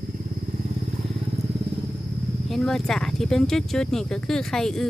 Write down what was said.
เห็นบ่จ้าที่เป็นจุดๆนี่ก็คือไข่อึ่ง